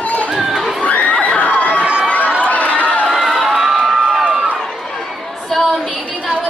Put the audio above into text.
So maybe that